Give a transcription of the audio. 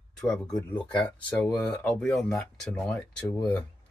to have a good look at. So I'll be on that tonight to